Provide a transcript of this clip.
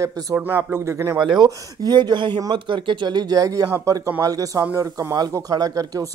Episode में आप लोग देखने वाले हो ये जो है हिम्मत करके चली जाएगी यहाँ पर कमाल के सामने और कमाल को खड़ा करके उसे।